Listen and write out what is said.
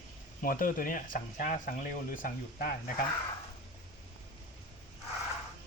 มอเตอร์ตัวนี้สั่งช้าสั่งเร็วหรือสั่งหยุดได้นะครับ